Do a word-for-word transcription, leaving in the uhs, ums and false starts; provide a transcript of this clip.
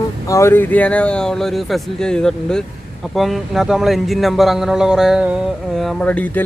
ആ ഒരു ഇത് ചെയ്യാൻ ഉള്ളൊരു ഫെസിലിറ്റി ചെയ്തിട്ടുണ്ട്. അപ്പം ഇതിനകത്ത് നമ്മൾ എൻജിൻ നമ്പർ, അങ്ങനെയുള്ള കുറേ ഏഹ്, നമ്മുടെ ഡീറ്റെയിൽ.